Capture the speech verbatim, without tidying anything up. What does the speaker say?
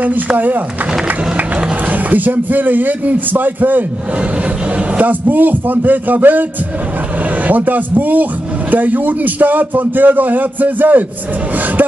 Nicht daher. Ich empfehle jedem zwei Quellen. Das Buch von Petra Wild und das Buch Der Judenstaat von Theodor Herzl selbst.